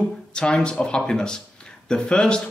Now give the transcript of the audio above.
Times of happiness. The first